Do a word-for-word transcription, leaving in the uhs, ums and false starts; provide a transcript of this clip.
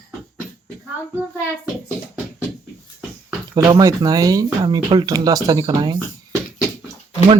खाऊन पिऊन काय असते? तुला माहित नाही, आम्ही फलटणला असताना का नाही.